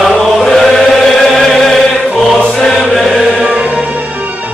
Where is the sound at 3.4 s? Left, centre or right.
Right.